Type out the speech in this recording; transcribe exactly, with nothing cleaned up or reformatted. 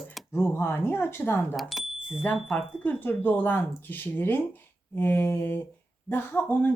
Ruhani açıdan da sizden farklı kültürde olan kişilerin e, daha onun